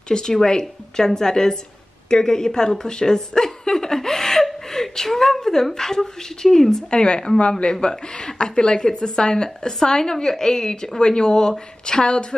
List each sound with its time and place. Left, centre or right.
0.1 s a woman's voice: centre
2.0 s a sound: centre
4.6 s a woman's voice: centre
6.9 s speech: left